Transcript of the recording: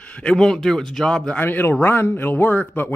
It won't do its job. I mean, it'll run, it'll work, but